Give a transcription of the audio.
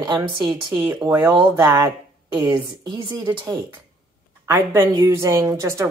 MCT oil that is easy to take. I've been using just a